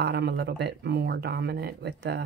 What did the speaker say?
Bottom a little bit more dominant with the